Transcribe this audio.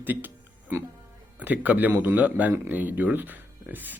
Gittik tek kabile modunda ben gidiyoruz.